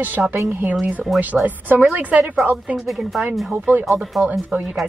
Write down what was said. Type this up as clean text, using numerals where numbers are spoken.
Shopping Haley's wish list. So I'm really excited for all the things we can find and hopefully all the fall inspo you guys.